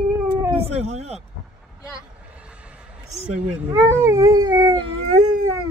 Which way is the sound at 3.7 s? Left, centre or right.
Centre.